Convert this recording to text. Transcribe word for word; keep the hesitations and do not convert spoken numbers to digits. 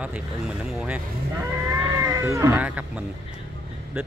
Thiệt ưng mình nó mua ha. Tương tá cấp mình đích.